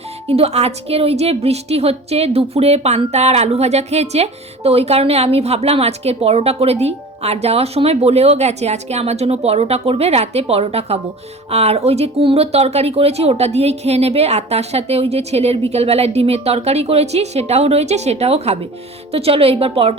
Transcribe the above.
কিন্তু আজকের ওই যে বৃষ্টি হচ্ছে, দুপুরে পান্তা আর আলু ভাজা খেয়েছে, তো ওই কারণে আমি ভাবলাম আজকের পরোটা করে দিই। আর যাওয়ার সময় বলেও গেছে আজকে আমার জন্য পরোটা করবে, রাতে পরোটা খাবো। আর ওই যে কুমড়োর তরকারি করেছি ওটা দিয়েই খেয়ে নেবে। আর তার সাথে ওই যে ছেলের বিকেলবেলায় ডিমের তরকারি করেছি সেটাও রয়েছে, সেটাও খাবে। তো চলো এইবার পরোটা।